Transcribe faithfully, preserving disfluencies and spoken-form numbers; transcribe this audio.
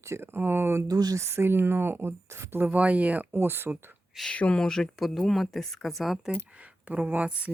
О, дуже сильно от впливає осуд, що можуть подумати, сказати про вас.